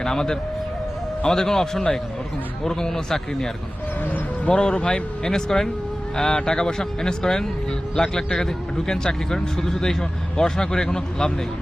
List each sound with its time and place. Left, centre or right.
0.0 s a man's voice: centre
4.0 s a man's voice: left; by 11.3 s centre